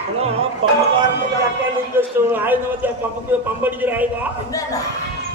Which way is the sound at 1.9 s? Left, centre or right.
Centre.